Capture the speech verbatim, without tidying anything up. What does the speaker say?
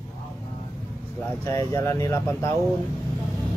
Setelah saya jalani delapan tahun.